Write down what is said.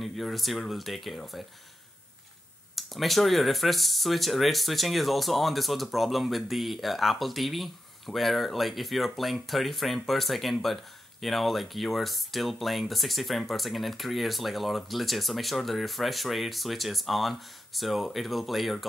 Your receiver will take care of it. Make sure your refresh rate switching is also on. This was the problem with the Apple TV, where like if you're playing 30 frame per second, but you know, like you are still playing the 60 frame per second, it creates like a lot of glitches. So make sure the refresh rate switch is on, so it will play your